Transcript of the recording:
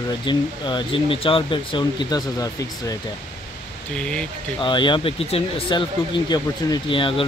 जिनमें 4 बेड्स है उनकी 10,000 फिक्स रेट है। ठीक ठीक। यहाँ पे kitchen self cooking की अपॉर्चुनिटी है। अगर।